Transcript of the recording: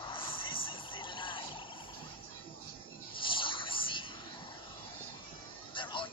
This is the life. So you see, there are.